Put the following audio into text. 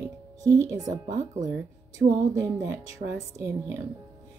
He is a buckler to all them that trust in him.